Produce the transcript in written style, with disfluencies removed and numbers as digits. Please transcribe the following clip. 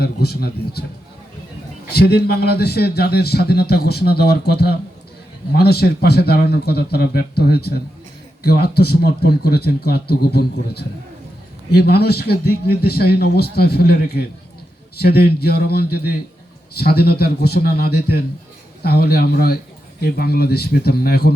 ঘোষণা দিয়েছেন। সেদিন বাংলাদেশে যাদের স্বাধীনতা ঘোষণা দেওয়ার কথা, মানুষের পাশে দাঁড়ানোর কথা, তারা ব্যর্থ হয়েছেন। কেউ আত্মসমর্পণ করেছেন, কেউ আত্মগোপন করেছেন। এই মানুষকে দিক নির্দেশাহীন অবস্থায় ফেলে রেখে সেদিন জিয়াউর রহমান যদি স্বাধীনতার ঘোষণা না দিতেন, তাহলে আমরা এই বাংলাদেশ পেতাম না। এখন।